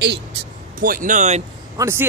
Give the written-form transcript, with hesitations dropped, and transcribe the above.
8.9 on the